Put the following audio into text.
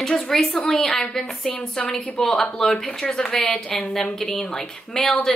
And just recently, I've been seeing so many people upload pictures of it and them getting like mailed.